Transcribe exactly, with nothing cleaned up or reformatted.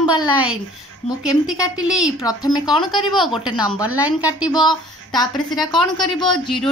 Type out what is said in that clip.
Number line ମୁଁ କେମିତି କାଟିଲି? ପ୍ରଥମେ କ'ଣ କରିବ? ଗୋଟେ ନମ୍ବର ଲାଇନ୍ କାଟିବ। ତାପରେ ସେଟା କ'ଣ କରିବ? ଜିରୋ।